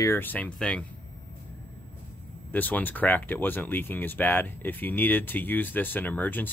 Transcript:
Here, same thing. This one's cracked. It wasn't leaking as bad. If you needed to use this in emergency,